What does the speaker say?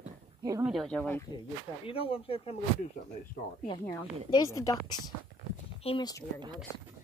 Here, let me do it, Joe. You know what I'm saying? Every time I go do something, it starts. Yeah, here, I'll get it. There's the ducks. Hey, Mr. Ducks.